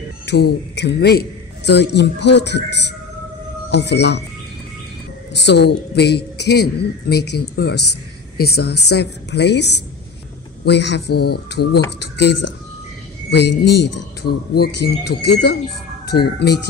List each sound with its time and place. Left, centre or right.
0.3 s a woman's voice: left
5.3 s a woman's voice: left
13.7 s speech: left
14.2 s a woman's voice: left